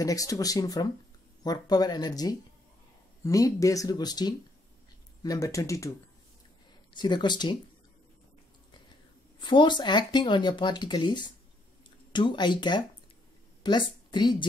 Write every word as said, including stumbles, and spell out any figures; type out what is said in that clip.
The next question from Work Power Energy, NEET based question number twenty-two. See the question. Force acting on a particle is two I cap plus three j.